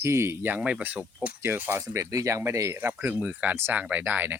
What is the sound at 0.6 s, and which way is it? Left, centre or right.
Speech, centre.